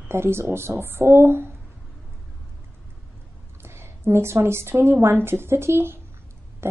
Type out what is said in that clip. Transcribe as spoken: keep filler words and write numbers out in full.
That is also four. Next one is twenty-one to thirty.